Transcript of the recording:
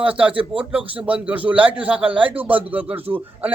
વ્યવસ્થા છે, પોર્ટ બંધ કરશું, લાઇટો શાખા લાઇટો બંધ કરશું અને.